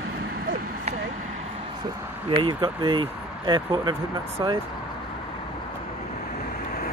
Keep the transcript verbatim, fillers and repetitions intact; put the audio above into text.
Oh, sorry. So, yeah, you've got the airport and everything that side.